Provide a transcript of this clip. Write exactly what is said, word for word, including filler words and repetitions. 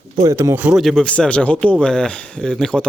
Поэтому вроде бы все вже готове. Е, Не хватає.